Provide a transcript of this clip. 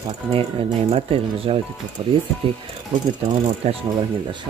Ako nemate ili ne želite to koristiti, uzmite ono tečno vrhnje za.